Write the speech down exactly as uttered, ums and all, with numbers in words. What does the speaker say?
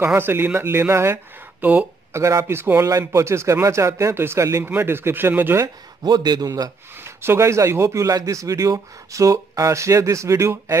कहाँ से लेना लेना है। तो अगर आप इसको ऑनलाइन परचेज करना चाहते हैं तो इसका लिंक मैं डिस्क्रिप्शन में जो है वो दे दूंगा। So guys, I hope you like this video, so share this video.